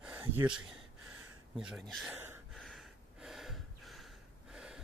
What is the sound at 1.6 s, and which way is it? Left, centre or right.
Speech, centre.